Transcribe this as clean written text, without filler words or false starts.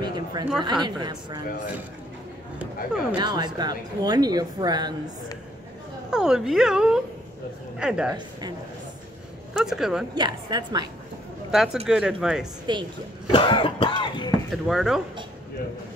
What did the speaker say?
Making friends. More I didn't have confidence. friends. Oh, Now I've got plenty of friends. All of you and us. And us. That's a good one. Yes, that's mine. That's a good advice. Thank you. Eduardo?